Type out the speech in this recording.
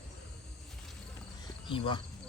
มีบ่